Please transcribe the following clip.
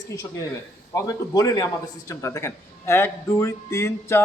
Screenshot নিয়ে নেবেন। প্রথমে একটু বলে নিই আমাদের সিস্টেমটা। দেখেন 1 2 3 4।